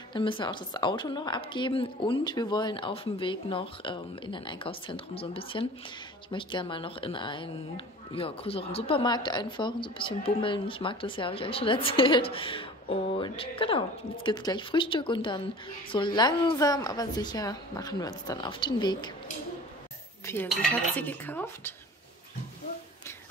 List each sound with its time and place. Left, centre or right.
0.1 s speech: centre
20.2 s speech: centre